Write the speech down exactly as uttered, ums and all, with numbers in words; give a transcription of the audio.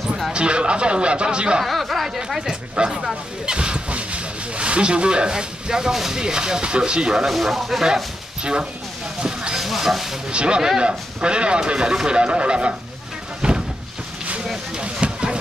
四个，阿祖有啊，总收啊。过来一个歹势。来，你收几个？只要讲有四个。对，四个，按呢有啊。对啊，收啊。来，收啊，摕起来，快你拢也摕起来，你摕来拢予人啊。